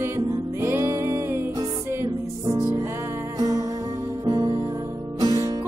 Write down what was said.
Na lei celestial.